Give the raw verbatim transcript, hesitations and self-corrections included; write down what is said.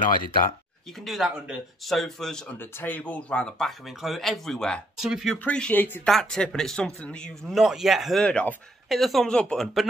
I did that. You can do that under sofas, under tables, round the back of enclosure, everywhere. So if you appreciated that tip and it's something that you've not yet heard of, hit the thumbs up button. But